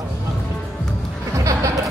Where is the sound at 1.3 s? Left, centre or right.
Right.